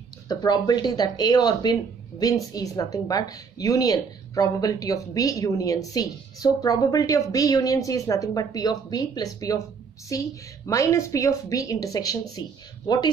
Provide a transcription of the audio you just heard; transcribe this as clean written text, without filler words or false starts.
The probability that A or B wins is nothing but union probability of B union C. So probability of B union C is nothing but P of B plus P of C minus P of B intersection C. What is